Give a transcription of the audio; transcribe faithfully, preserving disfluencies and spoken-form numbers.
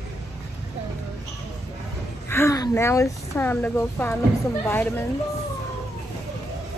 Now it's time to go find them some vitamins.